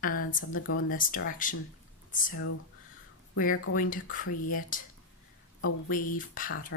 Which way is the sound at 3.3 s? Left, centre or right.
Left.